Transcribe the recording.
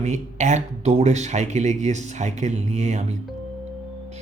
আমি এক দৌড়ে সাইকেলে গিয়ে সাইকেল নিয়ে আমি।